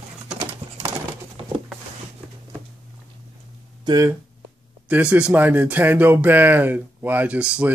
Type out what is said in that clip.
This is my Nintendo bed where I just sleep.